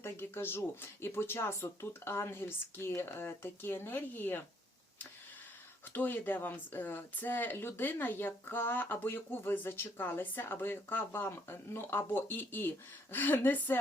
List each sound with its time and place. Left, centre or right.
0.0 s speech: left
5.9 s speech: left